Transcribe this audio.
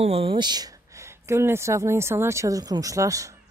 Olmamış. Gölün etrafına insanlar çadır kurmuşlar.